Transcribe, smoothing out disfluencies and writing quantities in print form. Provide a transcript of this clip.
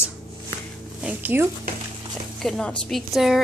Thank you. I could not speak there.